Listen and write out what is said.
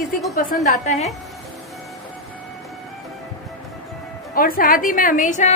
किसी को पसंद आता है। और साथ ही मैं हमेशा